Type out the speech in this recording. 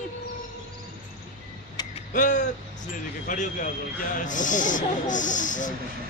खड़ी हो के आओ क्या है?